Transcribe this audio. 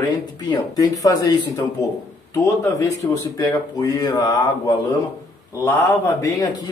Frente pinhão. Tem que fazer isso então, povo. Toda vez que você pega poeira, água, lama, lava bem aqui.